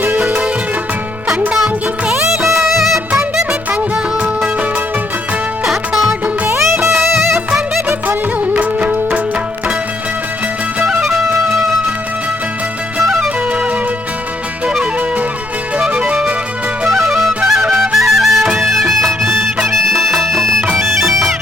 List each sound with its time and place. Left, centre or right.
1.5 s music: centre
5.6 s music: centre
6.6 s music: right
8.5 s music: right
10.8 s music: centre
13.1 s music: centre
16.8 s music: centre
21.0 s bagpipes: centre